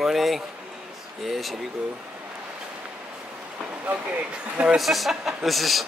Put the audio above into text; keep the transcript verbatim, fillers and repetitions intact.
Morning. Yes, here you go. Okay. No, this is this is.